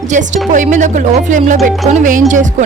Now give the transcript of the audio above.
Just పొయ్యి మీద ఒక లో ఫ్లేమ్లో పెట్టుకొని వేయించేసుకోండి.